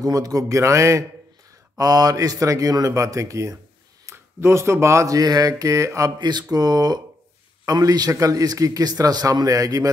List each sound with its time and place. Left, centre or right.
0.0 s speech: right
1.8 s a man's voice: right
6.1 s a sound: right
6.5 s a man's voice: right